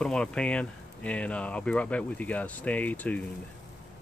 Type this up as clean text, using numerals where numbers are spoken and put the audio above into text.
Put them on a pan, and I'll be right back with you guys. Stay tuned.